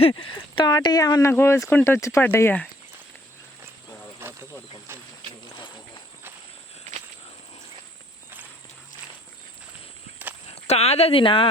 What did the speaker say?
తోట ఏమన్నా కోసుకుంటూ వచ్చి పడ్డాయా? కాదదినా.